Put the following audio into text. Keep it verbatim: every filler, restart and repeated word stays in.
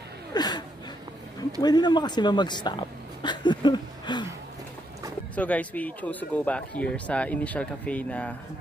Pwede naman kasi ba mag-stop? So guys, we chose to go back here sa Initial Cafe na.